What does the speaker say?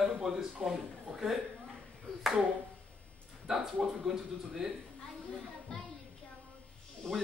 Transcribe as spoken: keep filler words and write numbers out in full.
Everybody's coming, okay? So that's what we're going to do today. We